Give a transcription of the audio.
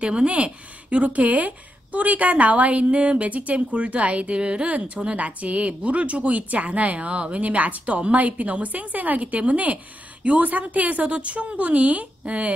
때문에 이렇게 뿌리가 나와 있는 매직잼 골드 아이들은 저는 아직 물을 주고 있지 않아요. 왜냐면 아직도 엄마 잎이 너무 쌩쌩하기 때문에 이 상태에서도 충분히